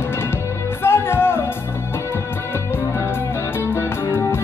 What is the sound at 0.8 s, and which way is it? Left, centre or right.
Music, left.